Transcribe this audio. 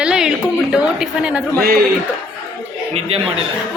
ಎಲ್ಲ ಇಳ್ಕೊಂಬಿಟ್ಟು ಟಿಫನ್ ಏನಾದರೂ ಮಾಡ್ಕೋಬೇಕಿತ್ತು. ನಿದ್ದೆ ಮಾಡಿಲ್ಲ.